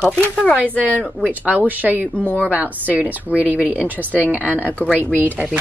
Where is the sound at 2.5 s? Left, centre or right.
Centre.